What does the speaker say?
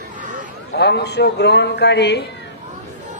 অংশগ্রহণকারী।